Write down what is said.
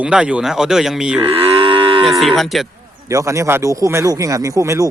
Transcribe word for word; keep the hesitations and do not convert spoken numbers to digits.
งได้อยู่นะออเดอร์ยังมีอยู่ เนี่ยสี่พันเจ็ดเดี๋ยวคันนี้พาดูคู่แม่ลูกพี่งานมีคู่แม่ลูก